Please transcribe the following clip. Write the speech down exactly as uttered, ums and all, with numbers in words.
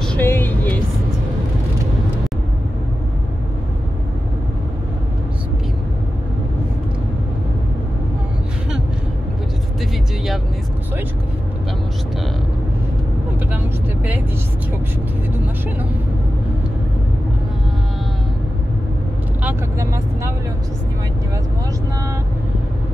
Шеи есть. Спим. Будет это видео явно из кусочков, потому что, ну, потому что я периодически, в общем-то, веду машину. А, а когда мы останавливаемся, снимать невозможно.